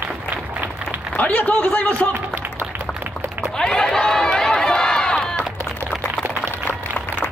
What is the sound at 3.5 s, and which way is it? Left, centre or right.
Run, centre.